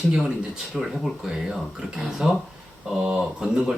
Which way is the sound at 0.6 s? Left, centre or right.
Centre.